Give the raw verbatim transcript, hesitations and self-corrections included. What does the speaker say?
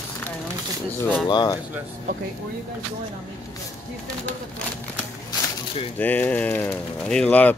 All right, let me put this This is a back. lot. Okay, where are you guys going? I'll meet you there. He's gonna go to the front. Okay. Damn, I need a lot of.